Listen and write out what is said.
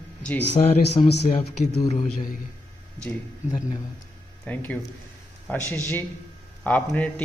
जी। सारी समस्या आपकी दूर हो जाएगी। जी। धन्यवाद। Thank you. Ashish ji, आपने।